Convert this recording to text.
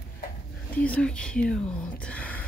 These are cute.